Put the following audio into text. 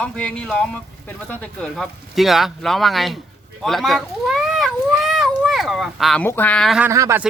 ร้องเพลงนี่ร้องมาเป็นมาตั้งแต่เกิดครับ จริงเหรอร้องว่าไง ออกมาอ้วอ้วอ้วออกมา มุก5 5 บาท